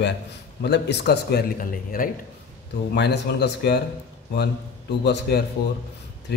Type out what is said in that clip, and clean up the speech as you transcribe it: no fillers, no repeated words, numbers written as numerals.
मतलब इसका स्क्वायर निकालेंगे, राइट। तो -1 का स्क्वायर 1, 2 का स्क्वायर 4, 3।